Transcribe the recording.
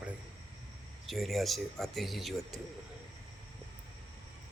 આપણે જોઈ રહ્યા છીએ આ ત્રીજી જ્યોત.